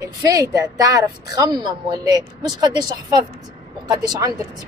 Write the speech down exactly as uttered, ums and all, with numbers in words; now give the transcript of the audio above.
الفايدة تعرف تخمم ولا مش قداش حفظت وقداش عندك.